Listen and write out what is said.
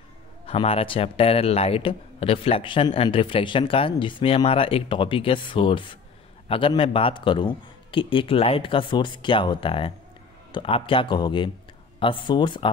हमारा चैप्टर है light reflection and refraction का, जिसमें हमारा एक टॉपिक है सोर्स। अगर मैं बात करूं कि एक लाइट का सोर्स क्या होता है तो आप क्या कहोगे? A source of